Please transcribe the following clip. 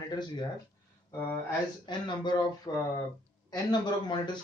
Monitors you have, as n number of monitors.